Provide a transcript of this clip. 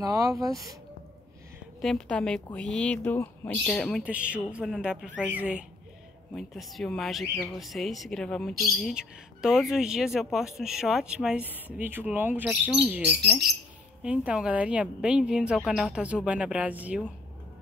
Novas. O tempo tá meio corrido, muita, muita chuva, não dá pra fazer muitas filmagens pra vocês, gravar muito vídeo. Todos os dias eu posto um short, mas vídeo longo já tinha uns dias, né? Então, galerinha, bem-vindos ao canal Hortas Urbana Brasil.